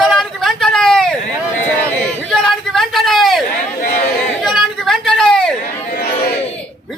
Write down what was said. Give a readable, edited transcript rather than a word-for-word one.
వెంటనే, విజయనానికి వెంటనే, విజయనానికి వెంటనే.